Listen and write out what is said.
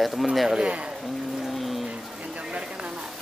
Temennya kali ya. Yang gambar kan anak.